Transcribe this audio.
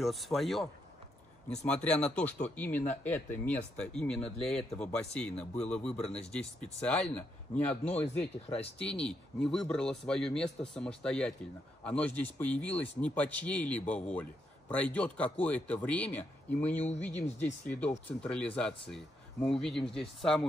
Свое. Несмотря на то, что именно это место, именно для этого бассейна было выбрано здесь специально, ни одно из этих растений не выбрало свое место самостоятельно. Оно здесь появилось не по чьей-либо воле. Пройдет какое-то время, и мы не увидим здесь следов централизации. Мы увидим здесь самую